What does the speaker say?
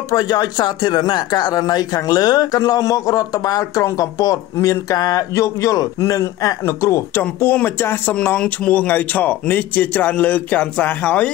ប្រយោជន៍សាធារណៈ។ ករណីខាងលើកន្លងមករដ្ឋបាលក្រុងកំពតមានការយោគយល់និងអនុគ្រោះចំពោះម្ចាស់សំណង់ឈ្មោះងៅឆនេះជាច្រើនលើកច្រើនសារហើយ។